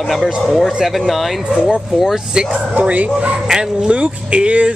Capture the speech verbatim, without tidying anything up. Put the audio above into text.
Numbers four seven nine, four four six three, and Luke is.